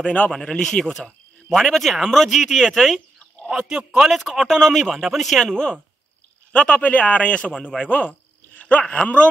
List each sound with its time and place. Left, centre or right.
0.0 s speech: left; by 5.5 s centre
5.5 s speech: centre
6.8 s speech: left
7.9 s speech: left